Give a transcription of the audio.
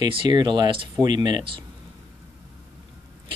Case here, it'll last 40 minutes.